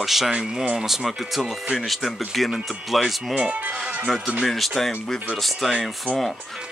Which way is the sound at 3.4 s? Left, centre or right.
Right.